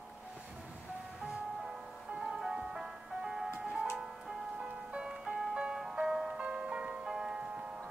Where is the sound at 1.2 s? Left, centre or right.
Centre.